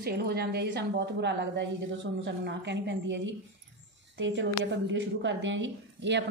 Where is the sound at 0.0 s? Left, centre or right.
Right.